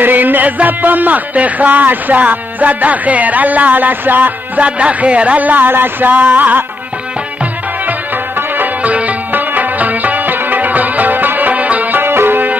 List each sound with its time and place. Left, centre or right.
0.0 s speech: right
8.8 s music: right
12.0 s music: right